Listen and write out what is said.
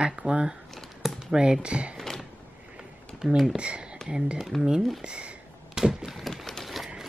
Aqua, red, mint and mint.